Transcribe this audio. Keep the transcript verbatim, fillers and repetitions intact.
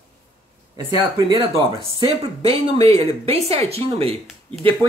Essa é a primeira dobra, sempre bem no meio, ele é bem certinho no meio. E depois